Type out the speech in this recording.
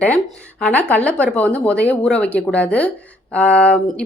ஆனால் கடலப்பருப்பை வந்து முதைய ஊற வைக்கக்கூடாது.